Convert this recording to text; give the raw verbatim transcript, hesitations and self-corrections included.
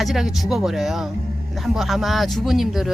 바지락이 죽어버려요. 한번 아마 주부님들은.